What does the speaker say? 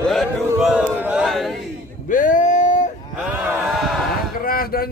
Bedugul Bali. B. Yang keras dan.